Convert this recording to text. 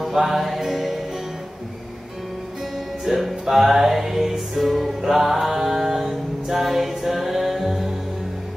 ไป จะไปสู่กลางใจเธอ